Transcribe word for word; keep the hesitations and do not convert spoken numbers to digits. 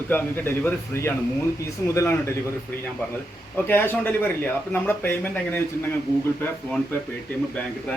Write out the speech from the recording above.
നിങ്ങൾക്ക് delivery free ആണ്. മൂന്ന് പീസ് മുതലാണ് ഡെലിവറി ഫ്രീ ഞാൻ പറഞ്ഞത്. അപ്പോൾ cash on delivery ഇല്ല. അപ്പോൾ നമ്മുടെ പേയ്മെന്റ് എങ്ങനെയാണെന്ന് വെച്ചിട്ടുണ്ടെങ്കിൽ Google Pay, phone pay, Paytm, bank.